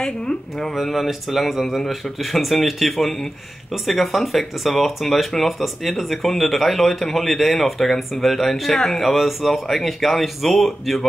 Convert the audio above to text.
Ja, wenn wir nicht zu langsam sind, weil ich glaube, die ist schon ziemlich tief unten. Lustiger Funfact ist aber auch zum Beispiel noch, dass jede Sekunde 3 Leute im Holiday Inn auf der ganzen Welt einchecken, aber es ist auch eigentlich gar nicht so die